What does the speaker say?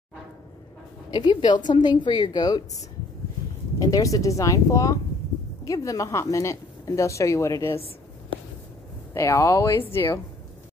If you build something for your goats and there's a design flaw, give them a hot minute and they'll show you what it is. They always do.